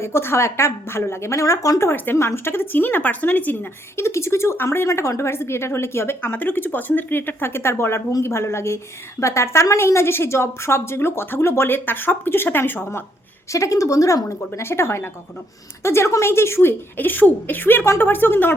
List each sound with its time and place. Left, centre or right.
0.0 s a woman's voice: left
1.9 s a woman's voice: left
4.0 s a woman's voice: left
4.9 s a woman's voice: left
13.5 s a woman's voice: left